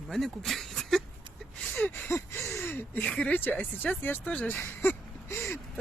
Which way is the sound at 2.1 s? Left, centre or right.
Left.